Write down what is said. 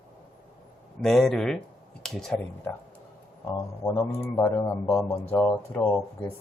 네를 익힐 차례입니다. 원어민 발음 한번 먼저 들어보겠습니다.